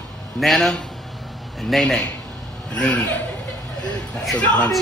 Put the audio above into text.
Nana and Nene. And Nene. Not sure the pronunciation.